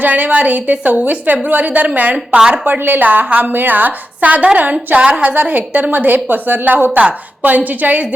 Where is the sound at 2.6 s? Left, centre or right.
Right.